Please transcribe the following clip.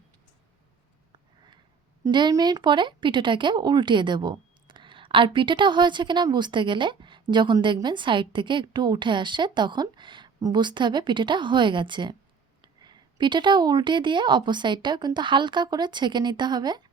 1.5 minute পরে পিঠেটাকে উল্টিয়ে দেব। আর পিঠেটা হয়েছে কিনা বুঝতে গেলে যখন দেখবেন সাইড থেকে একটু উঠে আসে তখন বুঝতে হবে পিঠেটা হয়ে গেছে। পিঠেটা উল্টিয়ে দিয়ে অপর সাইডটাও কিন্তু হালকা করে ছেঁকে নিতে হবে।